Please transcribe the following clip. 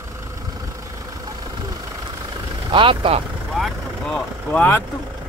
Ah, tá. 4, ó, 4.